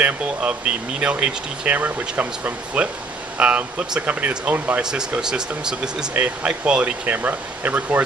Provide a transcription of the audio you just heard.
Example of the MinoHD camera, which comes from Flip. Flip's a company that's owned by Cisco Systems, so this is a high quality camera. It records